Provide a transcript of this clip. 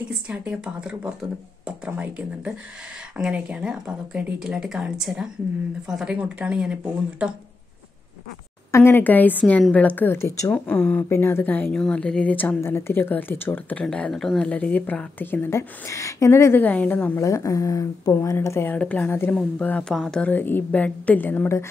Start ചെയ്യാൻ father പുറത്തുനിന്ന് പത്രം വായിക്കുന്നുണ്ട്. അങ്ങനെയൊക്കെയാണ്. അപ്പോൾ അതൊക്കെ ഡീറ്റെയിൽ ആയിട്ട് കാണിച്ചു തരാം. ഫാദറെയും കൊണ്ടിട്ടാണ് ഞാൻ പോകുന്നത് കേട്ടോ. അങ്ങനെ ഗൈസ് ഞാൻ വിളക്ക് കത്തിച്ചു. പിന്നെ അത് കഴിഞ്ഞു നല്ല രീതിയിൽ ചന്ദനത്തിരിയൊക്കെ കത്തിച്ചു കൊടുത്തിട്ടുണ്ടായിരുന്നു കേട്ടോ. നല്ല രീതിയിൽ പ്രാർത്ഥിക്കുന്നുണ്ട്. എന്നിട്ട് ഇത് കഴിഞ്ഞിട്ട് നമ്മൾ പോകാനുള്ള തയ്യാറെടുപ്പിലാണ്. അതിന് മുമ്പ് ആ ഫാദർ ഈ ബെഡില്ലേ, നമ്മുടെ